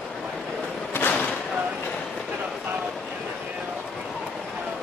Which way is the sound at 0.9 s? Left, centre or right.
Left.